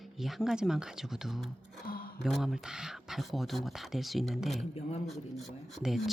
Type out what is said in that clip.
이 한 가지만 가지고도 명암을 다 밝고 어두운 거 다 낼 수 있는데. 명암 그리는 거야? 네.